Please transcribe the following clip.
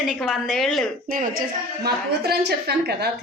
నీకు 100 ఏళ్ళు. నేను వచ్చేసి మా కూతురు అని చెప్పాను కదా.